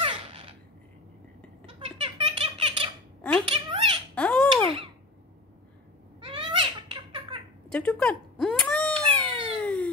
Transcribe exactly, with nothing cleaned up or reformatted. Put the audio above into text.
อะ เอ้า จุ๊บจุ๊บก่อน